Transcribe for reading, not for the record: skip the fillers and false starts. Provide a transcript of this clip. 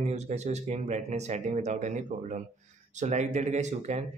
Use guys your screen brightness setting without any problem. So like that guys, you can.